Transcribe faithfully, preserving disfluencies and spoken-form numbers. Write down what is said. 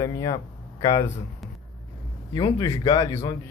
Da minha casa. E um dos galhos onde